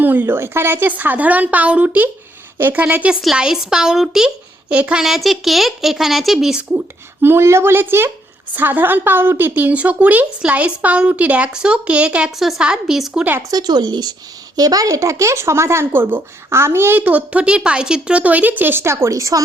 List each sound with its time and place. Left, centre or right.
0.0 s speech: right
2.8 s speech: centre
6.6 s speech: right; by 13.2 s centre
13.5 s speech: right